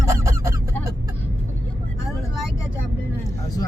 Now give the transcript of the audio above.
அது லைட்டா சாப்பிடுன்னு.